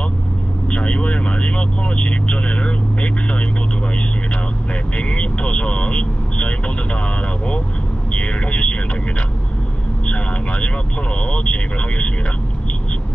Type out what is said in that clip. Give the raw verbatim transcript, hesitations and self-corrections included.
자, 이번에 마지막 코너 진입 전에는 백 signboard가 있습니다. 네, 백 미터 전 signboard다라고 이해를 해주시면 됩니다. 자, 마지막 코너 진입을 하겠습니다.